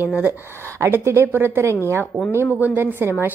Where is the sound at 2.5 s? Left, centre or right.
Right.